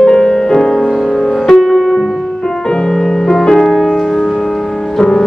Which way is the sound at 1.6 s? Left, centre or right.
Centre.